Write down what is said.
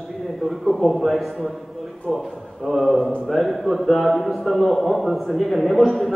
Pitanje je toliko kompleksno i toliko veliko da jednostavno za njega ne možete.